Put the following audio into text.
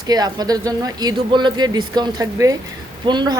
আজকে আপনাদের জন্য ঈদ উপলক্ষে ডিসকাউন্ট থাকবে 15।